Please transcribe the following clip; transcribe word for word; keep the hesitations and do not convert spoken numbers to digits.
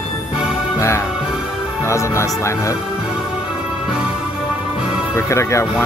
Man, that was a nice line hit. We could have got one.